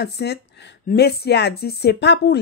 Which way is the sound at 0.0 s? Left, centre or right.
Left.